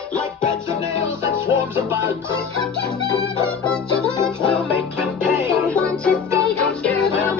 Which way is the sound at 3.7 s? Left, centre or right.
Centre.